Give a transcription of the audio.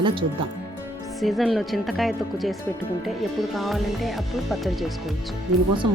చూద్దాం. సీజన్లో చింతకాయ తొక్కు చేసి పెట్టుకుంటే ఎప్పుడు కావాలంటే అప్పుడు పచ్చడి చేసుకోవచ్చు. దీనికోసం.